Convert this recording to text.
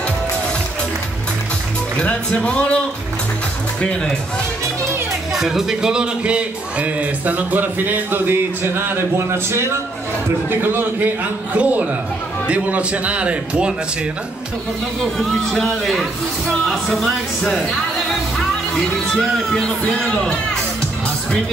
Grazie Moro. Bene, per tutti coloro che stanno ancora finendo di cenare, buona cena. Per tutti coloro che ancora devono cenare, buona cena. Il fotografo ufficiale Assomax di iniziare piano piano a spegnere.